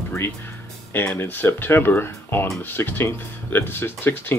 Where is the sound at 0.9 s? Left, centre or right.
Left.